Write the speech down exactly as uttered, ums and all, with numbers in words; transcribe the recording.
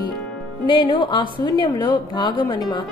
నేను ఆ శూన్యంలో భాగమని మాత్రమే.